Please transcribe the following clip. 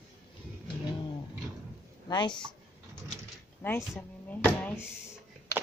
Ayan. Nice. Nice, Mimi. Nice.